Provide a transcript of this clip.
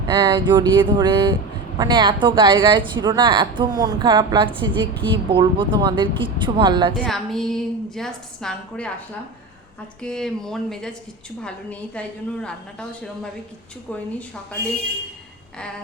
জড়িয়ে ধরে, মানে এত গায়ে গায়ে ছিল না, এত মন খারাপ লাগছে যে কি বলবো তোমাদের, কিচ্ছু ভাল লাগছে। আমি জাস্ট স্নান করে আসলাম। আজকে মন মেজাজ কিচ্ছু ভালো নেই, তাই জন্য রান্নাটাও সেরমভাবে কিচ্ছু করিনি। সকালে।